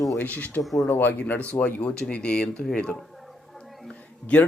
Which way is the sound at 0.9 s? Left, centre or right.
Left.